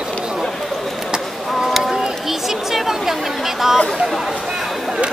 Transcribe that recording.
27번 경기입니다.